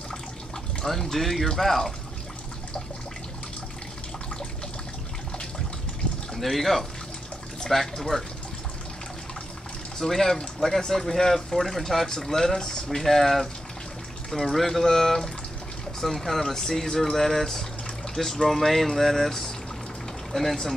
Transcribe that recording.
Undo your valve. And there you go. It's back to work. So we have, like I said, we have four different types of lettuce. We have some arugula, some kind of a Caesar lettuce, just romaine lettuce, and then some